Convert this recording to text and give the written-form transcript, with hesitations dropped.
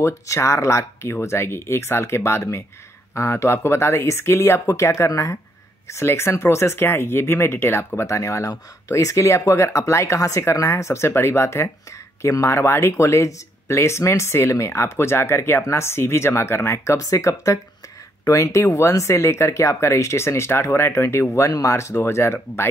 वो 4 लाख की हो जाएगी एक साल के बाद में। तो आपको बता दें इसके लिए आपको क्या करना है, सिलेक्शन प्रोसेस क्या है, ये भी मैं डिटेल आपको बताने वाला हूँ। तो इसके लिए आपको अगर अप्लाई कहाँ से करना है, सबसे बड़ी बात है कि मारवाड़ी college placement cell में आपको जा कर के अपना सीवी जमा करना है। कब से कब तक? 21 से लेकर के आपका रजिस्ट्रेशन स्टार्ट हो रहा है 21 मार्च 2022।